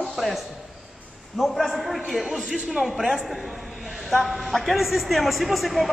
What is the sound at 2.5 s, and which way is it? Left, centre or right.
Speech, centre.